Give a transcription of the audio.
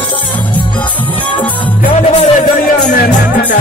जान मारे दुनिया में।